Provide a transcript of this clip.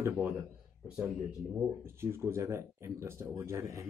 Bother to celebrate. वो इस चीज़ को ज़्यादा इंटरेस्ट और ज़्यादा।